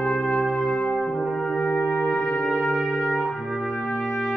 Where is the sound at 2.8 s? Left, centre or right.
Centre.